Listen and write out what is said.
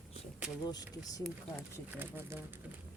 Ще по ложки всім каші треба дати.